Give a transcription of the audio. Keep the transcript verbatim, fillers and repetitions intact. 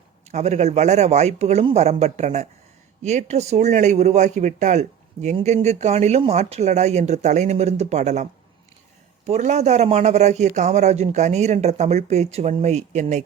அவர்கள் வளர வாய்ப்புகளும் வரம்பற்றன. ஏற்ற சூழ்நிலை உருவாகிவிட்டால் எங்கெங்கு காணிலும் ஆற்றலடா என்று தலை நிமிர்ந்து பாடலாம். பொருளாதார மாணவராகிய காமராஜின் கணீர் என்ற தமிழ் பேச்சு வன்மை என்னை.